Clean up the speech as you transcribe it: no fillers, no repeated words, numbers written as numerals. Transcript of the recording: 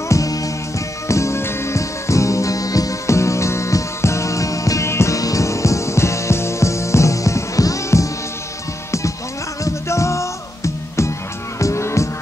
Don't knock on the door.